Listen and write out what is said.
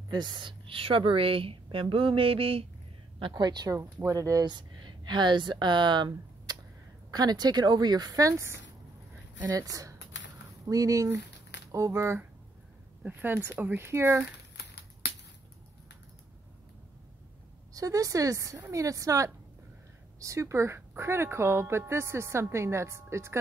This shrubbery, bamboo maybe, not quite sure what it is, has kind of taken over your fence, and it's leaning over the fence over here. So this is, I mean, it's not super critical, but this is something that's,